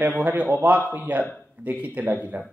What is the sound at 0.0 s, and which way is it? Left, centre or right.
Speech, right.